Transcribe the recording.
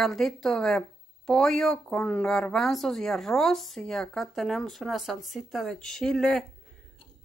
Caldito de pollo con garbanzos y arroz. Y acá tenemos una salsita de chile.